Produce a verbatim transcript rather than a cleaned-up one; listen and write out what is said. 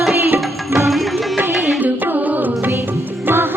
మమ్మేలుకోవే.